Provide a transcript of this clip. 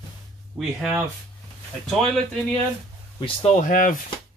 We have a toilet in here. We still have